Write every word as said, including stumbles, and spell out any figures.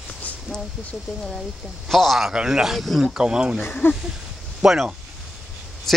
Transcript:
No, es que yo tengo la vista. Ah, con una coma uno. Bueno.